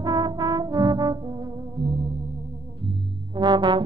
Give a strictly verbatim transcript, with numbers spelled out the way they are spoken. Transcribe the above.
(no speech)